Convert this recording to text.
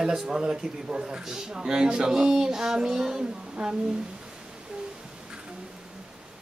Allah subhanahu wa ta'ala keep you both happy. Yeah, inshallah. Ameen, Ameen, Ameen.